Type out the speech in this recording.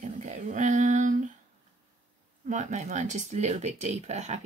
Gonna go round. Might make mine just a little bit deeper. Happy.